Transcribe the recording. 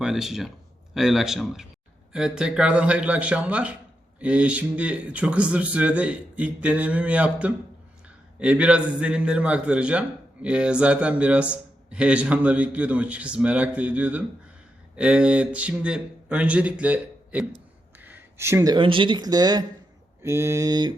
Paylaşacağım. Hayırlı akşamlar. Evet, tekrardan hayırlı akşamlar. Şimdi çok hızlı bir sürede ilk denememi yaptım. Biraz izlenimlerimi aktaracağım. Zaten biraz heyecanla bekliyordum açıkçası, merak da ediyordum. Şimdi öncelikle.